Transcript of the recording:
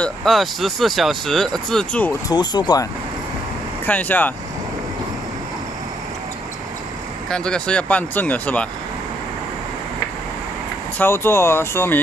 24小时自助图书馆，看一下，看这个是要办证的是吧？操作说明。